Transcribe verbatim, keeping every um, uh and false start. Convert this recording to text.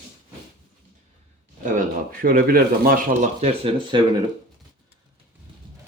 Evet abi, şöyle birer de maşallah derseniz sevinirim.